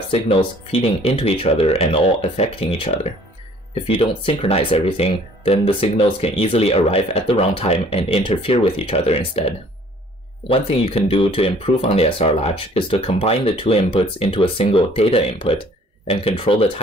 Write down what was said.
Signals feeding into each other and all affecting each other. If you don't synchronize everything, then the signals can easily arrive at the wrong time and interfere with each other instead. One thing you can do to improve on the SR latch is to combine the two inputs into a single data input and control the